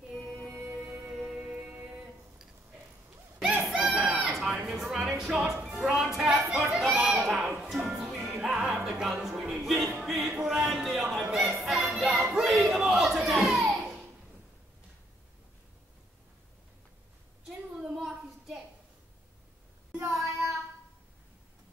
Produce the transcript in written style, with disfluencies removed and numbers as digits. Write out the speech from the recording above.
Time is running short. Grantaire, put the bottle down. Do we have the guns we need? Give me brandy on my breath, and I'll breathe them all to death. General Lamarque is dead. Liar.